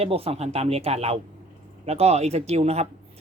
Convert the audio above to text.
บวก2,000ตาม rear guard เรา แล้วก็อีก skill นะครับ